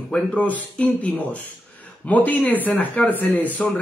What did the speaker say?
Encuentros íntimos. Motines en las cárceles son.